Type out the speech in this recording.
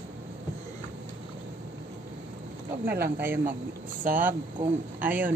Huwag na lang kayo mag-sub kung ayaw.